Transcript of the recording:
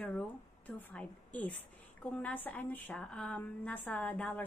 0.025 ETH. Kung nasa ano siya, nasa dollar.